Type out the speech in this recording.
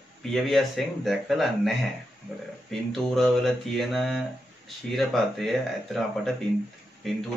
පියවි ඇසෙන් දැකලා නැහැ. මොකද පින්තූරවල තියෙන ක්ෂීරපතය ඇත්තටම අපට පින්තූර.